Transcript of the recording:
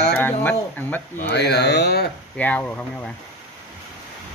Cho ăn mít với rau rồi không nha bạn.